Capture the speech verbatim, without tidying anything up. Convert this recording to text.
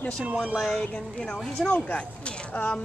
In one leg, and you know, he's an old guy. Yeah. Um,